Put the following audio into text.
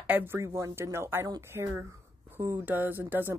Everyone to know. I don't care who does and doesn't.